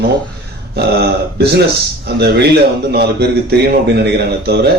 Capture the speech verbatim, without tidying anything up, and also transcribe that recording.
Business அந்த வெளியில வந்து நாலு பேருக்கு தெரியணும் அப்படின்னு நினைக்கிறாங்க தவிர.